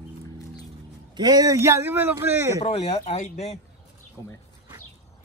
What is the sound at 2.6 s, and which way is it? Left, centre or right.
Speech, left.